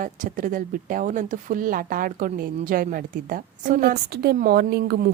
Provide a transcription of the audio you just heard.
ಛತ್ರದಲ್ಲಿ ಬಿಟ್ಟೆ. ಅವನಂತೂ ಫುಲ್ ಆಟ ಆಡ್ಕೊಂಡು ಎಂಜಾಯ್ ಮಾಡ್ತಿದ್ದ. So next day morning.